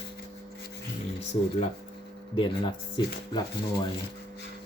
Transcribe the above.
มีสูตรหลักเด่นหลักสิบหลักหน่วย